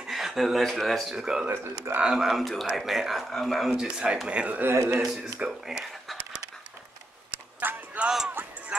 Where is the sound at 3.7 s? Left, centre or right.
Centre.